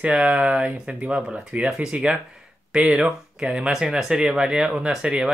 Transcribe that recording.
Sea incentivada por la actividad física, pero que además hay una serie de